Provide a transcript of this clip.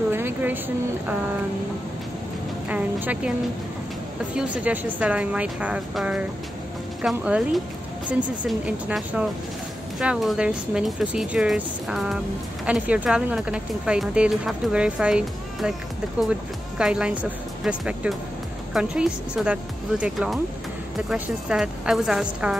Immigration and check-in, a few suggestions that I might have are come early. Since it's an international travel, there's many procedures, and if you're traveling on a connecting flight, they'll have to verify like the COVID guidelines of respective countries, so that will take long. The questions that I was asked are,